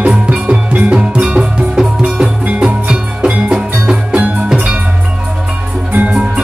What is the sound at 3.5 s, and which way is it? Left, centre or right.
Music, centre.